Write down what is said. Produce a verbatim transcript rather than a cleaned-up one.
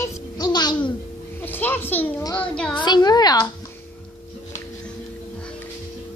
I can't sing Rudolph. Sing Rudolph.